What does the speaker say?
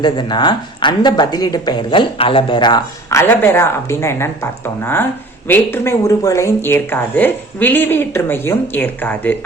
இருந்ததுன்னா அந்த பதிலீடு பெயர்கள் அலபெரா. அலபெரா அப்படின்னா என்னன்னு பார்த்தோம்னா வேற்றுமை உருவுகளையும் ஏற்காது, விழி வேற்றுமையும் ஏற்காது.